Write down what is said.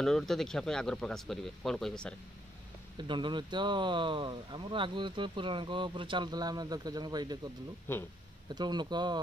ନୃତ୍ୟ ଦେଖିବା ପାଇଁ ଆଗ୍ରହ ପ୍ରକାଶ କରିବେ, କ'ଣ କହିବେ ସାର୍? ଦଣ୍ଡ ନୃତ୍ୟ ଆମର ଆଗରୁ ଯେତେବେଳେ ପୁରାଣଙ୍କ ଉପରେ ଚାଲୁଥିଲା, ଆମେ ଦକ୍ଷ ଜଣ ପାଇଟେ କରିଥିଲୁ। ସେତେବେଳେ ଲୋକ।